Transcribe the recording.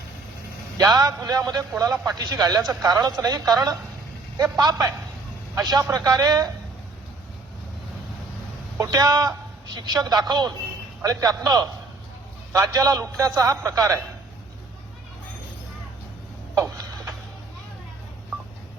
या गुन्ह्यामध्ये कोणाला पाठीशी घालण्याचं कारणच नाही, कारण हे पाप आहे. अशा प्रकारे खोट्या शिक्षक दाखवून आणि त्यातनं राज्याला लुटण्याचा हा प्रकार आहे. हो.